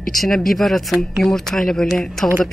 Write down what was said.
İçine biber atın. Yumurtayla böyle tavada.